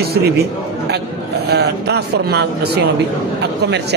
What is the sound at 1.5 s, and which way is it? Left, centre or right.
Speech, right.